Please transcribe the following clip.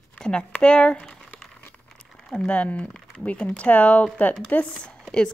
Connect there, and then we can tell that this is